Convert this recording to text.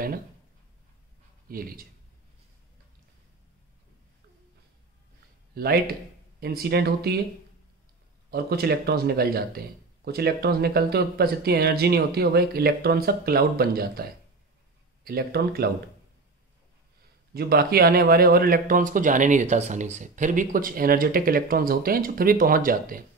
है ना, ये लीजिए, लाइट इंसिडेंट होती है और कुछ इलेक्ट्रॉन्स निकल जाते हैं। कुछ इलेक्ट्रॉन्स निकलते हैं, उनके पास इतनी एनर्जी नहीं होती और वह एक इलेक्ट्रॉन सा क्लाउड बन जाता है, इलेक्ट्रॉन क्लाउड, जो बाकी आने वाले और इलेक्ट्रॉन्स को जाने नहीं देता आसानी से। फिर भी कुछ एनर्जेटिक इलेक्ट्रॉन्स होते हैं जो फिर भी पहुंच जाते हैं।